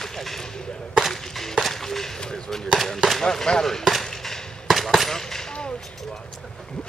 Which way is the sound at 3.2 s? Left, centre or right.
Centre.